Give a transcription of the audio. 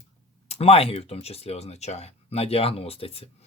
Магію в тому числі означає на діагностиці.